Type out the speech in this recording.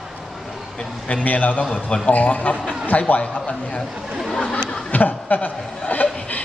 เป็นเมียเราต้องอดทน อ๋อครับ ใช้บ่อยครับอันนี้ครับ